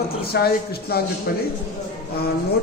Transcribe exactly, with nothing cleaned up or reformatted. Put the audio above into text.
సాయి కృష్ణ అని చెప్పని ఆ, నూట.